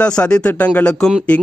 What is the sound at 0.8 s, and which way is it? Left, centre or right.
Speech, centre.